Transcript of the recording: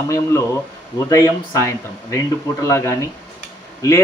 సమయంలో ఉదయం సాయంత్రం 2 పూటలా కానీ.